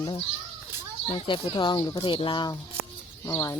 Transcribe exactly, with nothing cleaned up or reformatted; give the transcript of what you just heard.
เมืองไชยภูทองอยู่ประเทศลาว มาไหว้.